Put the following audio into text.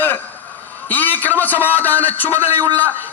ഈ ക്രമസമാധാന ചുമതലയുള്ള